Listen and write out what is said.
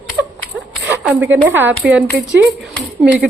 అందుకనే హ్యాపీ అనిపించి మీకు.